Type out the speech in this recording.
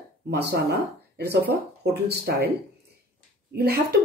Masala. It is of a hotel style. You'll have to